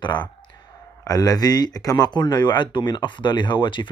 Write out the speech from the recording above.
الذي كما قلنا يعد من أفضل هواتف.